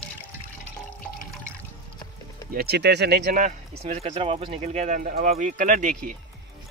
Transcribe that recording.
ये अच्छी तरह से नहीं छना, इसमें से कचरा वापस निकल गया था अंदर। अब आप ये कलर देखिए।